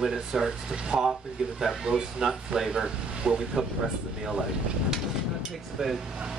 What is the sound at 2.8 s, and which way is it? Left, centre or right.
Speech, right.